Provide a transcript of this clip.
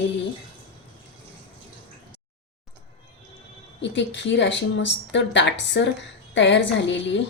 इथे खीर अशी मस्त दाटसर तयार झालेली आहे.